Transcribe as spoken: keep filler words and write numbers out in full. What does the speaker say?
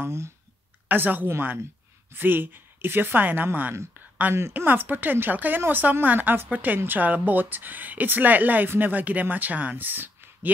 As a woman, fi if you find a man and him have potential, 'cause you know some man have potential, but it's like life never give them a chance.